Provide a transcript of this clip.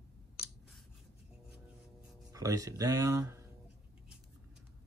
Place it down.